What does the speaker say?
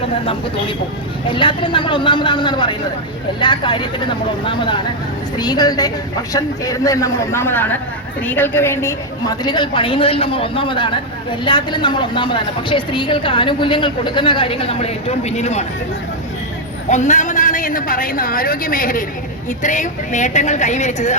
നമുക്ക് തോന്നിപ്പോകും. എല്ലാത്തിലും നമ്മൾ ഒന്നാമതാണെന്നാണ് പറയുന്നത്. എല്ലാ കാര്യത്തിലും നമ്മൾ ഒന്നാമതാണ്. സ്ത്രീകളുടെ പക്ഷം ചേരുന്നതിൽ നമ്മൾ ഒന്നാമതാണ്. സ്ത്രീകൾക്ക് വേണ്ടി മതിലുകൾ പണിയുന്നതിൽ നമ്മൾ ഒന്നാമതാണ്. എല്ലാത്തിലും നമ്മൾ ഒന്നാമതാണ്. പക്ഷേ സ്ത്രീകൾക്ക് ആനുകൂല്യങ്ങൾ കൊടുക്കുന്ന കാര്യങ്ങൾ നമ്മൾ ഏറ്റവും പിന്നിലുമാണ്. ഒന്നാമതാണ് എന്ന് പറയുന്ന ആരോഗ്യ മേഖലയിൽ ഇത്രയും നേട്ടങ്ങൾ കൈവരിച്ചത്.